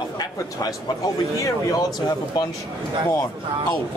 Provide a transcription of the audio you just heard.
Of advertisement. But over here we also have a bunch more. Oh,